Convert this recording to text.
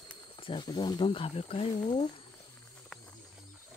자, 그도 한번 가볼까요?